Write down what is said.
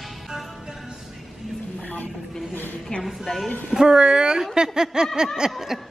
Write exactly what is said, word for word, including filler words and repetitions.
My mama has been here with the camera today. For real?